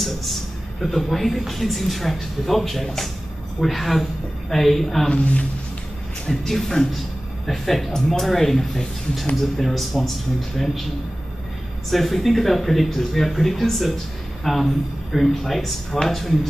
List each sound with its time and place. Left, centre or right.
0.0 s speech: centre
5.1 s speech: left
6.2 s speech: centre
11.9 s speech: centre